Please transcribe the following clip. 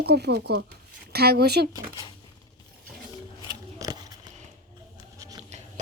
보고 가고 싶다.